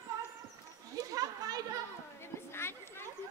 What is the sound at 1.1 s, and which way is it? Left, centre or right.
Children playing, right.